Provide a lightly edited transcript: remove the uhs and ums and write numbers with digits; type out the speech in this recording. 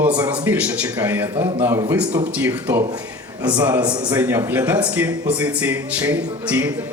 Зараз більше чекає, та, на виступ, ті, хто зараз зайняв глядацькі позиції, чи ті,